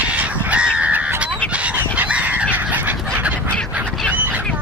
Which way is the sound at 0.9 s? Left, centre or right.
Right.